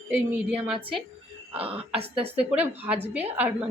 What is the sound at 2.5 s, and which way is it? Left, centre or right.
Speech, centre.